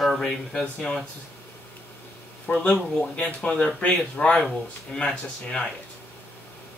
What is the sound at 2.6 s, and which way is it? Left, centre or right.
Speech, centre.